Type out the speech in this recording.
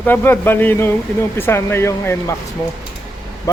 Brad, bali inuumpisahan na yung NMAX mo.